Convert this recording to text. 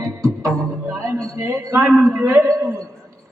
काय म्हणते? काय म्हणते?